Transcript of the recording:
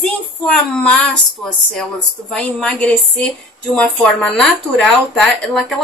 Desinflamar as tuas células, tu vai emagrecer de uma forma natural, tá? Aquela